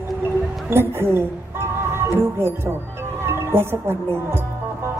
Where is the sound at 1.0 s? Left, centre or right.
Right.